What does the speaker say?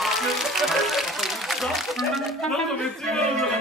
なんかめっちゃ今の。